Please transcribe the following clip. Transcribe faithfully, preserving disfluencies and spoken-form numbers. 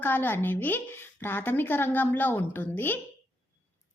అనేవి ప్రాథమిక రంగంలో ఉంటుంది.